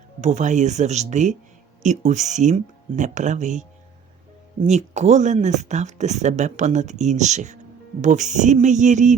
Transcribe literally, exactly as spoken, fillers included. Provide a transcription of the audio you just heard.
буває завжди і у всім неправий. Ніколи не ставте себе понад інших, бо всі ми є рівні.